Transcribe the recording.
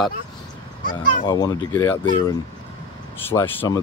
I wanted to get out there and slash some of